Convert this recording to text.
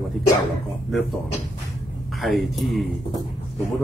วันที่ 9เราก็เริ่มต่อเลย ใครที่ สมมติ